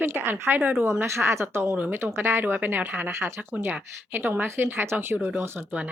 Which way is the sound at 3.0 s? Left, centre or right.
Right.